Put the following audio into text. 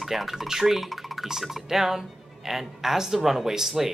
Down to the tree, he sits it down, and as the runaway slave.